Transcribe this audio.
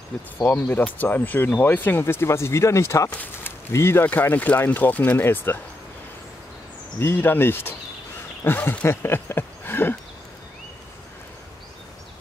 Jetzt formen wir das zu einem schönen Häufchen. Und wisst ihr, was ich wieder nicht habe? Wieder keine kleinen trockenen Äste. Wieder nicht.